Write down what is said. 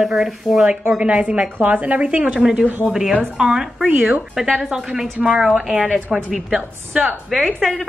Delivered for like organizing my closet and everything, which I'm gonna do whole videos on for you. But that is all coming tomorrow and it's going to be built. So very excited.